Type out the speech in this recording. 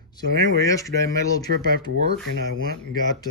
So anyway, yesterday I made a little trip after work and I went and got